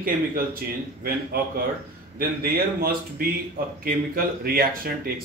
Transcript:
Chemical change when occurred, then there must be a chemical reaction takes.